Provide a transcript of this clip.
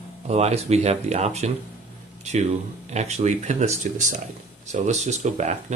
Otherwise, we have the option to actually pin this to the side. So let's just go back now.